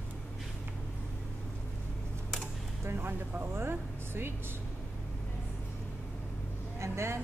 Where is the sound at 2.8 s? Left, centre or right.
Right.